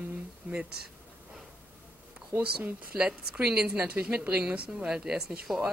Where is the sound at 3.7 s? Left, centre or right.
Right.